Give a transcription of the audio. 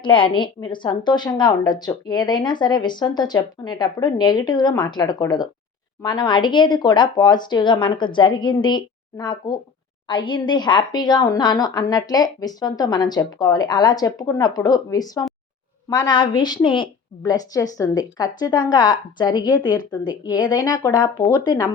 అని మీరు సంతోషంగా ఉండొచ్చు. ఏదైనా సరే విశ్వంతో చెప్పుకునేటప్పుడు నెగిటివ్గా మాట్లాడకూడదు. మనం అడిగేది కూడా పాజిటివ్గా, మనకు జరిగింది, నాకు అయ్యింది, హ్యాపీగా ఉన్నాను అన్నట్లే విశ్వంతో మనం చెప్పుకోవాలి. అలా చెప్పుకున్నప్పుడు విశ్వం మన విష్ని బ్లెస్ చేస్తుంది, ఖచ్చితంగా జరిగే తీరుతుంది. ఏదైనా కూడా పూర్తి